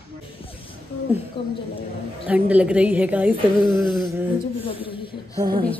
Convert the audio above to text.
कम जलाया। ठंड लग रही है गाइस। मुझे भी लग रही है।